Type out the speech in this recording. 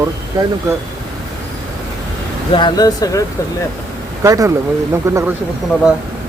काय नेमकं? झालं, सगळं ठरलंय आता. काय ठरलं म्हणजे नेमकं नगराध्यक्षपद कोणाला?